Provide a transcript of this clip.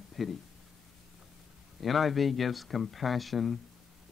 Pity. NIV gives compassion.